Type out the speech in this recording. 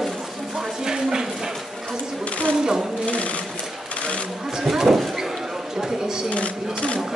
가지지 못한 게 없는, 하지만 옆에 계신 유찬 역할.